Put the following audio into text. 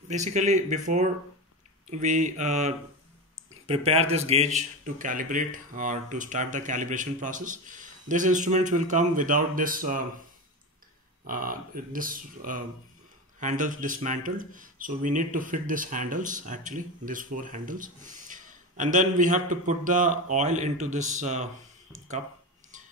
Basically, before we prepare this gauge to calibrate or to start the calibration process, this instrument will come without this handles dismantled. So we need to fit these handles, actually these four handles, and then we have to put the oil into this cup.